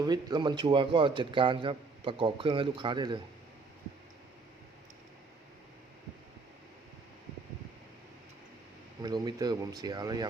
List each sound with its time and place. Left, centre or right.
0.0 s speech: centre
9.0 s speech: centre